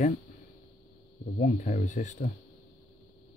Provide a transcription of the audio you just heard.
Again, with a 1K resistor.